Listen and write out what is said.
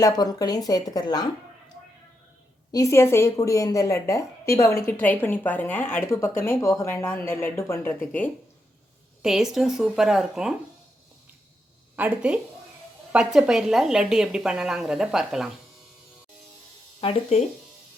எல்லா பொருட்களையும் சேர்த்துக்கலாம். ஈஸியாக செய்யக்கூடிய இந்த லட்டை தீபாவளிக்கு ட்ரை பண்ணி பாருங்கள். அடுப்பு பக்கமே போக வேண்டாம் இந்த லட்டு பண்ணுறதுக்கு. டேஸ்ட்டும் சூப்பராக இருக்கும். அடுத்து பச்சை பயிரில் லட்டு எப்படி பண்ணலாங்கிறத பார்க்கலாம். அடுத்து